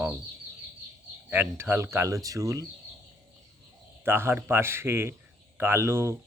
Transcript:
একঢাল কালো চুল, তাহার পাশে কালো।